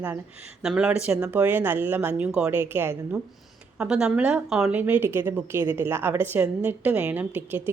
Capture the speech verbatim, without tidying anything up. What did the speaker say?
നമ്മളവിടെ ചെന്നപ്പോഴേ നല്ല മഞ്ഞും കോടയൊക്കെ ആയിരുന്നു. അപ്പോൾ നമ്മൾ ഓൺലൈൻ വഴി ടിക്കറ്റ് ബുക്ക് ചെയ്തിട്ടില്ല. അവിടെ ചെന്നിട്ട് വേണം ടിക്കറ്റ്.